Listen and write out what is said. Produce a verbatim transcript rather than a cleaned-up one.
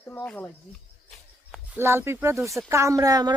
মজা লাগবে। লাল পিঁপড়া ধরছে, কামড়ায় আমার।